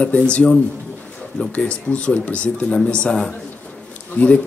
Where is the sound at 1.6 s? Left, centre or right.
Left.